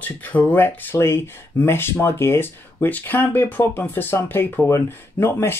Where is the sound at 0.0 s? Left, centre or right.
Left.